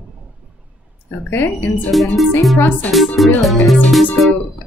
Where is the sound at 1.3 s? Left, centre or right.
Left.